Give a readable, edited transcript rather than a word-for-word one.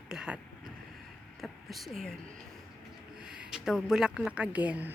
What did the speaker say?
Lahat. Tapos, ayun. Ito, bulaklak again.